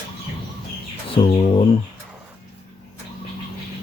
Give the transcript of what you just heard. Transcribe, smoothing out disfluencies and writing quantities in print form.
0